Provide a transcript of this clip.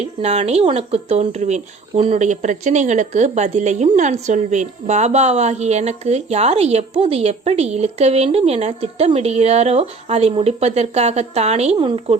நானே உனக்கு தோன்றுவேன். உன்னுடைய பிரச்சனைகளுக்கு பதிலையும் நான் சொல்வேன். பாபாவாகி எனக்கு யாரை எப்போது எப்படி இழுக்க வேண்டும் என திட்டமிடுகிறாரோ அதை முடிப்பதற்காகத்தானே முன்கூட்டி.